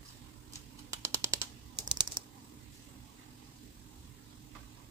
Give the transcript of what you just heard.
(no speech)